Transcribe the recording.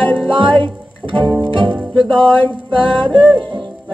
I like, 'cause I'm Spanish.